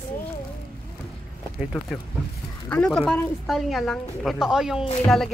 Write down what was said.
Ito, Tio. Ano to, parang style niya lang. Ito oh, yung nilalagay.